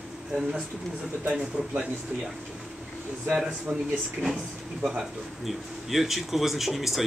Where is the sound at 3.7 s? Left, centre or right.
Right.